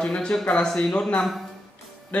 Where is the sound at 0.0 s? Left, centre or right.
Centre.